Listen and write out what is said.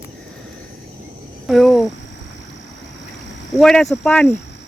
अयो, वड्याचं पाणी.